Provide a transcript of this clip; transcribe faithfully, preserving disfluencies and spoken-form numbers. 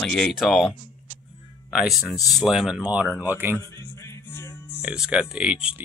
Yay tall. Nice and slim and modern looking. It's got the H D.